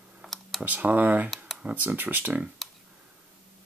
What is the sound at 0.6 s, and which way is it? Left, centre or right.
Speech, right.